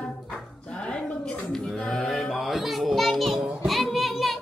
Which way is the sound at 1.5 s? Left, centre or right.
Centre.